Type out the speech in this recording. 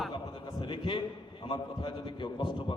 আপনাদের কাছে রেখে আমার কথায় যদি কেউ কষ্ট পান।